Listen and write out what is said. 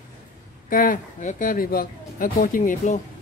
K K reverb echo chuyên nghiệp luôn.